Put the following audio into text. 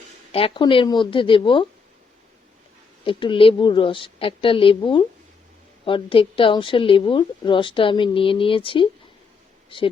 এখন এর মধ্যে দেব একটু লেবুর রস। একটা লেবুর অর্ধেকটা অংশের লেবুর রসটা আমি নিয়ে নিয়েছি।